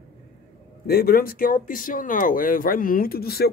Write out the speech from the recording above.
Lembrando que é opcional, vai muito do seu